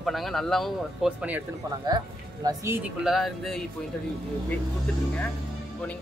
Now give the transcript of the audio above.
பண்ணாங்க, நல்லாவும் ஹோஸ்ட் பண்ணி எடுத்துன்னு போனாங்க. நான் சிஇஜிக்குள்ளே தான் இருந்து இப்போ இன்டர்வியூ கொடுத்துட்ருக்கேன். இப்போ நீங்கள்.